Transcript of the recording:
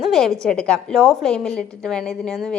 വേവിച്ചെടുക്കാം. ലോ ഫ്ലെയിമിലിട്ടിട്ട് വേണം ഇതിനെ ഒന്ന്.